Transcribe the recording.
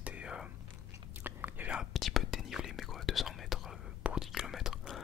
Il y avait un petit peu de dénivelé, mais quoi, 200 mètres pour 10 km.